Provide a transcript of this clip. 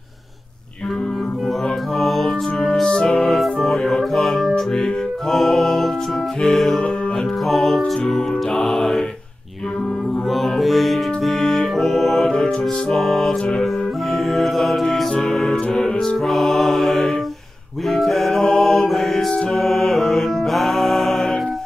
You are called to serve for your country, called to kill and called to die. You await the order to slaughter, hear the deserters cry. We can always turn back.